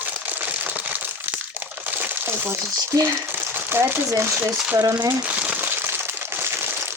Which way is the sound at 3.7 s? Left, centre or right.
Right.